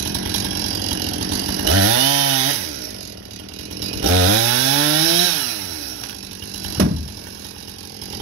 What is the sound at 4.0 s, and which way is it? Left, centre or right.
Chainsaw, right.